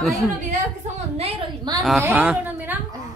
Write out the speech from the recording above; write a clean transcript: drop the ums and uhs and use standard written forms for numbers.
Hay unos videos que somos negros y más negros nos miramos.